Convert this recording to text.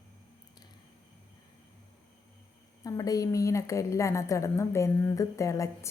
നമ്മുടെ ഈ മീനൊക്കെ എല്ലാം അതിനകത്ത് കിടന്ന് വെന്ത് തിളച്ച്.